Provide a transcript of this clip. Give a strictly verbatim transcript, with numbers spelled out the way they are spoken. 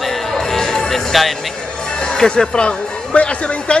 De, de, de ska en México. Que se fraguó hace veinte años.